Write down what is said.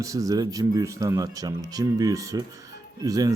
Sizlere cin büyüsünü anlatacağım. Cin büyüsü üzerinize